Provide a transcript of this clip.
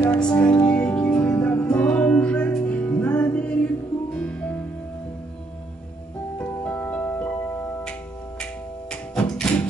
Как скамейки, мы давно уже на берегу.